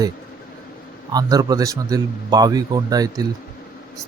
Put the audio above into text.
आंध्र प्रदेशमधील बावीकोंडा येथील.